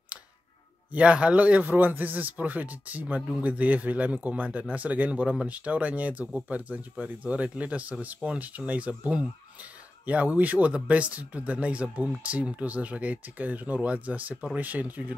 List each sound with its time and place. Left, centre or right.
0.9 s a man's voice: centre